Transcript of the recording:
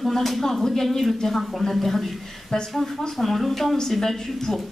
On arrivera à regagner le terrain qu'on a perdu. Parce qu'en France, pendant longtemps, on s'est battu pour